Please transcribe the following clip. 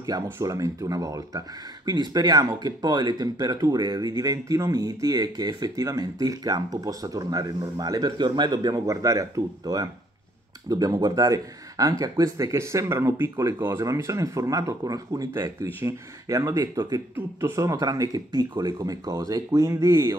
Giochiamo solamente una volta. Quindi speriamo che poi le temperature ridiventino miti e che effettivamente il campo possa tornare normale, perché ormai dobbiamo guardare a tutto, eh. Dobbiamo guardare anche a queste che sembrano piccole cose, ma mi sono informato con alcuni tecnici e hanno detto che tutto sono tranne che piccole come cose, e quindi